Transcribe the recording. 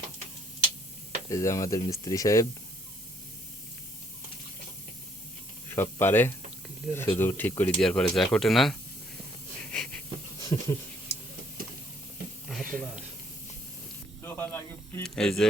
এই যে আমাদের মিস্ত্রি সাহেব সব পারে, শুধু ঠিক করে দেওয়ার পরে জ্যাক ওঠে না। এই যে।